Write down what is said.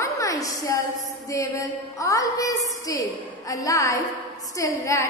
On my shelves they will always stay, alive, still read.